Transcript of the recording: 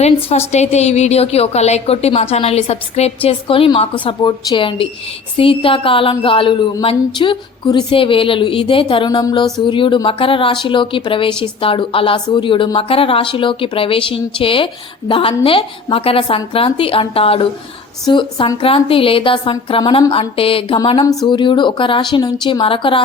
Friends, first అయితే ఈ వీడియోకి ఒక లైక్ కొట్టి మా ఛానల్ని సబ్స్క్రైబ్ చేసుకొని మాకు సపోర్ట్ చేయండి. శీతాకాలం గాలులు, మంచు కురిసే వేళలు. ఇదే తరుణంలో సూర్యుడు మకర రాశిలోకి ప్రవేశిస్తాడు. అలా సూర్యుడు మకర రాశిలోకి ప్రవేశించే దాన్నే మకర సంక్రాంతి అంటాడు. సంక్రాంతి లేదా సంక్రమణం అంటే గమనం. సూర్యుడు ఒక రాశి నుంచి మరొక